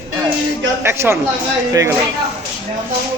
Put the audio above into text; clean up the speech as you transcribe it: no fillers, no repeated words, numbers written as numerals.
Action হয়ে গেল।